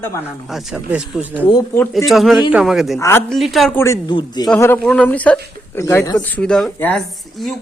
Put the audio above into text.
বানানো। আচ্ছা বেশ, বুঝলাম। ও প্রত্যেক এই চশমাটা একটু আমাকে দিন। আধ লিটার করে দুধ দেয়। চশমাটা পড়ুন আপনি স্যার, গাইড করতে সুবিধা হবে। As you.